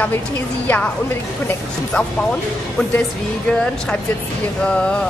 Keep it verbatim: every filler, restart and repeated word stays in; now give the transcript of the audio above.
Da will Tesi ja unbedingt Connections aufbauen und deswegen schreibt sie jetzt ihre